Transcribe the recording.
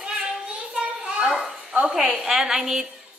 I need some help. Oh, okay, and I need